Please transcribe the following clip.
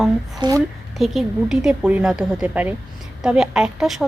ফুল থেকে গুটিতে পরিণত হতে পারে। তবে একটা।